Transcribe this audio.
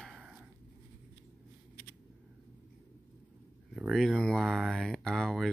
The reason why I always